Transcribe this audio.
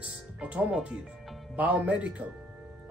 Automotive, biomedical.